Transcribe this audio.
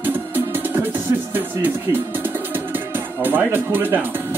Consistency is key. All right, let's cool it down.